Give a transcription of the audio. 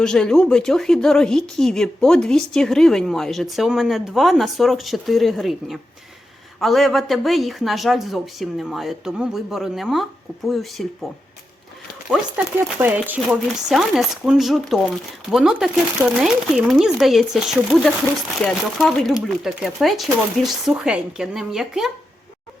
Дуже любить, ох і дорогі ківі, по 200 гривень майже. Це у мене 2 на 44 гривні. Але в АТБ їх, на жаль, зовсім немає, тому вибору нема, купую в Сільпо. Ось таке печиво вівсяне з кунжутом. Воно таке тоненьке, і мені здається, що буде хрустке. До кави люблю таке печиво, більш сухеньке, не м'яке.